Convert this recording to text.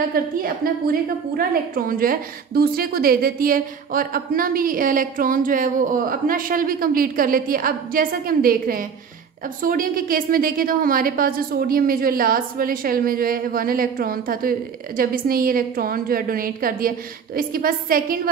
करती है, अपना पूरे का पूरा इलेक्ट्रॉन जो है दूसरे को दे देती है और अपना भी इलेक्ट्रॉन जो है वो अपना शेल भी कंप्लीट कर लेती है। अब जैसा कि हम देख रहे हैं, अब सोडियम के केस में देखें तो हमारे पास जो सोडियम में जो है लास्ट वाले शेल में जो है 1 इलेक्ट्रॉन था, तो जब इसने ये इलेक्ट्रॉन जो है डोनेट कर दिया तो इसके पास सेकंड।